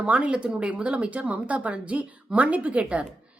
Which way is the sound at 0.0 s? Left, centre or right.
Right.